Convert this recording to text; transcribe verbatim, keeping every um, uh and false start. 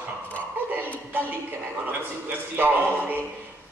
Come from. Ed è da lì che vengono tutti questi dollari.